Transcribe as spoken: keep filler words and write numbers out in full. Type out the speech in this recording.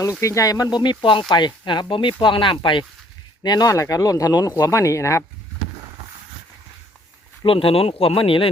ลูกพี่ใหญ่มันบ่มีปองไปนะครับบ่มีปองน้ำไป แน่นอนแหละก็ล้นถนนขวมมานี่นะครับ ล้นถนนขวมมานี่เลย